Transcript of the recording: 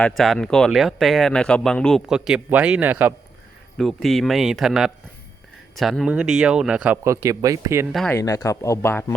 อาจารย์ก็แล้วแต่นะครับ บางรูปก็เก็บไว้นะครับ รูปที่ไม่ถนัด ฉันมื้อเดียวนะครับ ก็เก็บไว้เพลได้นะครับ เอาบาตรมา